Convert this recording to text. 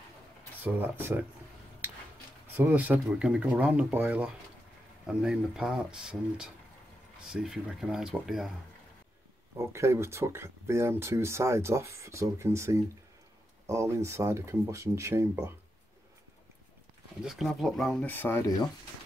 So that's it. So as I said, we're going to go around the boiler and name the parts and see if you recognise what they are. Okay, we've took the two sides off so we can see all inside the combustion chamber. I'm just going to have a look round this side here.